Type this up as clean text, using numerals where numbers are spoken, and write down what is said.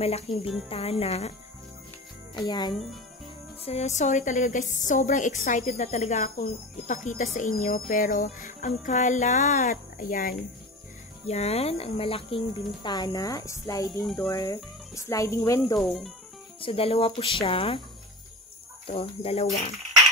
Malaking bintana. Ayan. So, sorry talaga guys, sobrang excited na talaga akong ipakita sa inyo, pero ang kalat. Ayan. Yan, ang malaking bintana, sliding door, sliding window. So, dalawa po siya. Ito, dalawa.